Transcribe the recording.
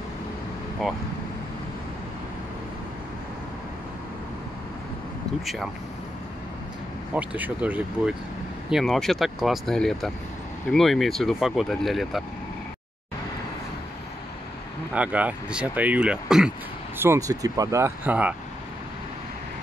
О. Туча. Может, еще дождик будет. Не, ну вообще так классное лето. Ну, имеется в виду погода для лета. Ага, 10 июля. Солнце типа, да? Ага.